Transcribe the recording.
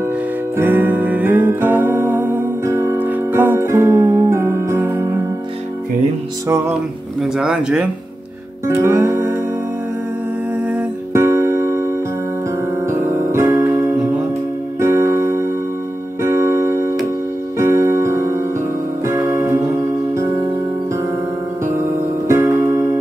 Kakhulu. Okay, so ngenza kanje.